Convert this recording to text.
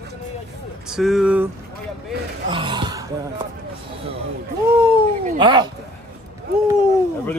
2. Woo! Ah! Woo!